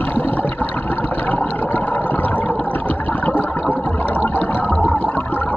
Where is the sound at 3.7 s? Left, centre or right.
Left.